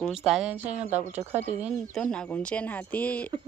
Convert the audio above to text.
Kuv xav ntshe tau kuv tseem khawb tus tub hnav kuv ntsia na tib.